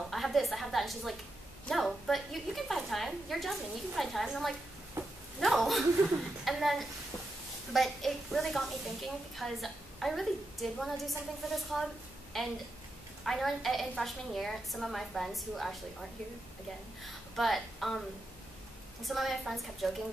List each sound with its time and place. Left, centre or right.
0.1 s a woman's voice: centre
5.0 s a sound: right
5.4 s a child's voice: centre
19.0 s a child's voice: centre